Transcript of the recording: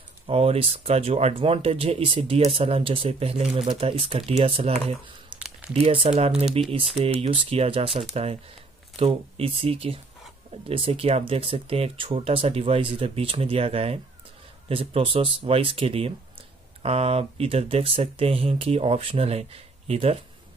और इसका जो एडवांटेज है, इसे DSLR, जैसे पहले ही मैं बताया, इसका DSLR है, DSLR में भी इसे यूज़ किया जा सकता है। तो इसी के जैसे कि आप देख सकते हैं एक छोटा सा डिवाइस इधर बीच में दिया गया है, जैसे प्रोसेस वाइज के लिए आप इधर देख सकते हैं कि ऑप्शनल है इधर।